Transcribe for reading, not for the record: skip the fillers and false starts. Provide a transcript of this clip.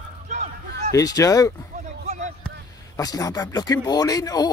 Here's Joe. That's not a bad looking ball in. Oh,